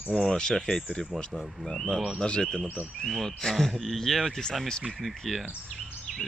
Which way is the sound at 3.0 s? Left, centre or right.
Centre.